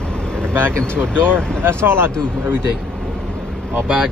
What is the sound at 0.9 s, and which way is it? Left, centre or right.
Speech, right.